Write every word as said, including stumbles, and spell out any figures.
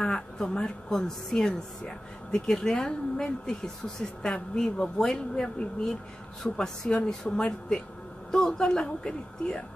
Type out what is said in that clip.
A tomar conciencia de que realmente Jesús está vivo, vuelve a vivir su pasión y su muerte todas las Eucaristías.